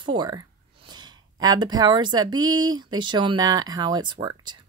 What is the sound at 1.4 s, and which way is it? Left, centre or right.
Speech, centre.